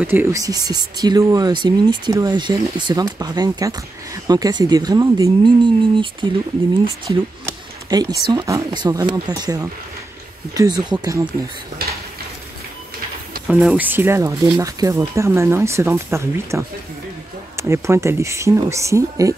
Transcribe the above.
Côté aussi ces stylos, ces mini stylos à gel, ils se vendent par 24. Donc là, c'est vraiment des mini mini stylos, des mini stylos. Et ils sont vraiment pas chers, hein. 2,49 €. On a aussi là alors des marqueurs permanents, ils se vendent par 8. Les pointes, elle est fine aussi et